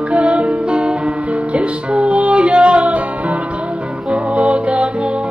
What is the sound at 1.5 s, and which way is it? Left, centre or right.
Music, right.